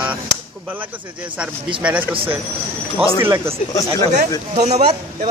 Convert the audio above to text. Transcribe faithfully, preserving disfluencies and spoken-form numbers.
খুব ভালো লাগতেছে যে স্যার বিশ ম্যানেজ করছে, অস্থির লাগতেছে। ধন্যবাদ।